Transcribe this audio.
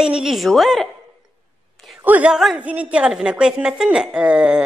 Les joueurs. U daɣen tin i t-iɣelben akk aytmaten,